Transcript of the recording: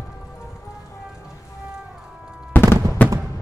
(no speech)